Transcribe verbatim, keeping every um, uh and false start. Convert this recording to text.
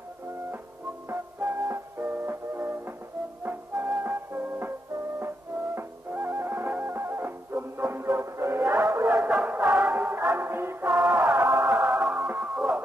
ชุมนุมลูกเสือเพื่อสำคัญอันมีค่า พวก